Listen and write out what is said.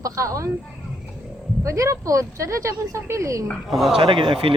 Pakaon. Pwede ra pod. Sada japon sa feeling. Amo tsada gid ang feeling.